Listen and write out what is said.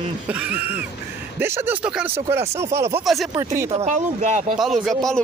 Deixa Deus tocar no seu coração, fala, vou fazer por 30. Pra alugar, pra alugar.